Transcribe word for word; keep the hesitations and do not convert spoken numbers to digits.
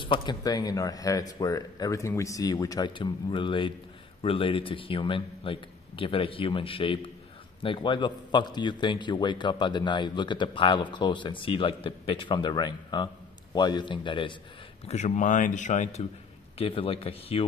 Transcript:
Fucking thing in our heads where everything we see, we try to relate relate it to human, like give it a human shape. Like, why the fuck do you think you wake up at the night, look at the pile of clothes and see like the bitch from The Ring, huh? Why do you think that is? Because your mind is trying to give it like a human.